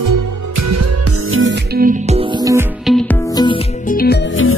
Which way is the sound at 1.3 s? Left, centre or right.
Right.